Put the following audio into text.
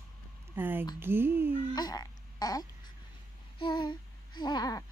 Agi.